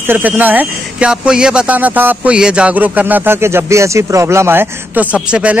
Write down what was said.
सिर्फ इतना है कि आपको ये बताना था, आपको ये जागरूक करना था कि जब भी ऐसी प्रॉब्लम आए तो सबसे पहले।